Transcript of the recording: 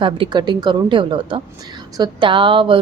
Fabric cutting करून ठेवलं होतं. सो त्यावरून.